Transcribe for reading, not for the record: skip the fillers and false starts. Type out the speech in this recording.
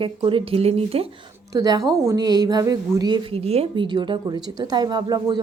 এক করে ঢেলে নিতে। তো দেখো উনি এইভাবে ঘুরিয়ে ফিরিয়ে ভিডিওটা করেছে। তো তাই ভাবলাম ও।